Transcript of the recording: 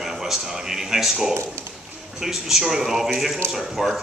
At West Allegheny High School. Please ensure that all vehicles are parked.